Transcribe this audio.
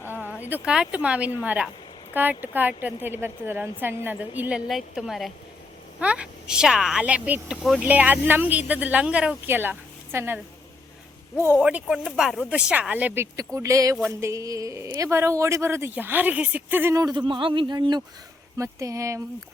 ಇದು ಕಾಟು ಮಾವಿನ ಮರ, ಕಾಟು ಕಾಟು ಅಂತ ಹೇಳಿ ಬರ್ತದಲ್ಲ ಒಂದು ಸಣ್ಣದು, ಇಲ್ಲೆಲ್ಲ ಇತ್ತು ಮರ. ಹಾಂ, ಶಾಲೆ ಬಿಟ್ಟು ಕೂಡಲೇ ಅದು ನಮಗೆ ಇದ್ದದ್ದು ಲಂಗರ ಉಕ್ಕಿಯಲ್ಲ ಸಣ್ಣದು, ಓಡಿಕೊಂಡು ಬರೋದು ಶಾಲೆ ಬಿಟ್ಟು ಕೂಡಲೇ ಒಂದೇ ಬರೋ ಓಡಿ ಬರೋದು, ಯಾರಿಗೆ ಸಿಗ್ತದೆ ನೋಡುದು ಮಾವಿನ ಹಣ್ಣು. ಮತ್ತು.